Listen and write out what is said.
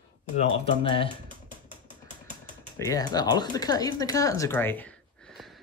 I don't know what I've done there. But yeah, look at the curtain. Even the curtains are great.